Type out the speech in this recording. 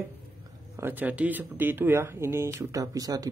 Jadi seperti itu ya, ini sudah bisa.